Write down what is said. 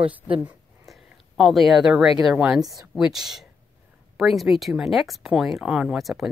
Course, all the other regular ones, which brings me to my next point on What's Up.